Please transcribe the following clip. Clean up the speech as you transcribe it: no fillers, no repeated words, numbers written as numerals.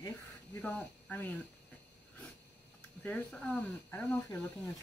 If you don't, I mean, there's, I don't know if you're looking into